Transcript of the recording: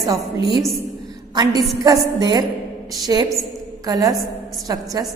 Of leaves and discuss their shapes, colors, structures.